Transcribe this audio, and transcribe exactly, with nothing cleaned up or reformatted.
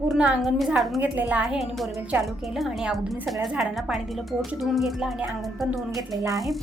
पूर्ण अंगण मी झाडून घेतलेलं आहे आणि बोरवेल चालू केलं आणि अगोदर मी सगळ्या झाडांना पाणी दिलं, पोर्च धुवून घेतला आणि अंगण पण धुवून घेतलेलं आहे.